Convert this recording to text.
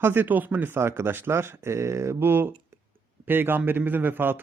Hazreti Osman ise arkadaşlar bu peygamberimizin vefatı.